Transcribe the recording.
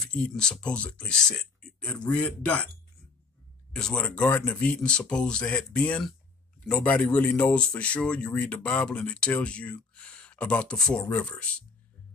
Eden supposedly sit. That red dot is where the Garden of Eden supposed to have been. Nobody really knows for sure. You read the Bible and it tells you about the four rivers.